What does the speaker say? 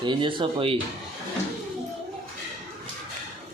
ఏం చేస్తావు పోయి?